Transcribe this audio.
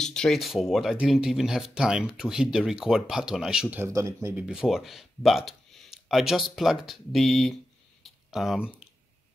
Straightforward. I didn't even have time to hit the record button. I should have done it maybe before, but I just plugged the